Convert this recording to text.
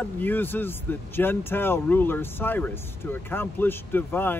Uses the Gentile ruler Cyrus to accomplish divine